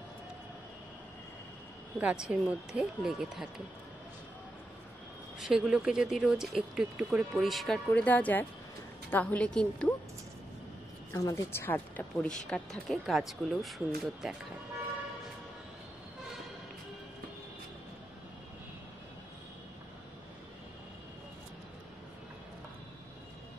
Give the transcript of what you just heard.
গাছের মধ্যে লেগে থাকে। সেগুলোকে যদি রোজ একটু একটু করে পরিষ্কার করে দেওয়া যায়, তাহলে কিন্তু আমাদের ছাদটা পরিষ্কার থাকে, গাছগুলোও সুন্দর দেখায়।